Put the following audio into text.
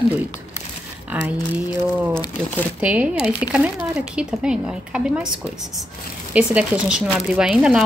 Doido. Aí eu cortei, aí fica menor aqui, tá vendo? Aí cabe mais coisas. Esse daqui a gente não abriu ainda. Na